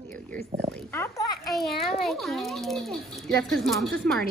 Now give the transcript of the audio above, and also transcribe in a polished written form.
You're silly. I got another candy. That's because Mom's a smarty.